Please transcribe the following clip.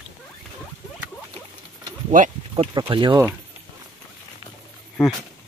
Wai, kot pra kholibo?